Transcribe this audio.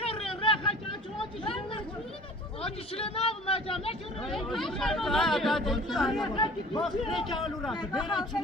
Hacı Süleyman abi. Bak, ne ki alura.